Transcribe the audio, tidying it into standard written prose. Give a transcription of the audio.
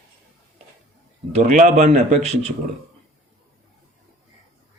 దుర్లాభాన్ని అపేక్షించకూడదు.